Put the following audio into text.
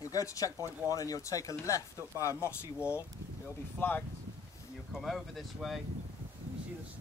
You'll go to checkpoint 1 and you'll take a left up by a mossy wall. It'll be flagged, and you'll come over this way. You see the